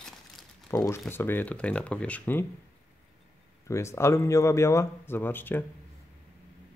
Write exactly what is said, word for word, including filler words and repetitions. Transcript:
Połóżmy sobie je tutaj na powierzchni. Tu jest aluminiowa biała, zobaczcie.